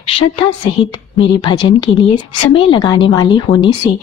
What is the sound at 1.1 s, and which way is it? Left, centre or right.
A woman's voice, centre.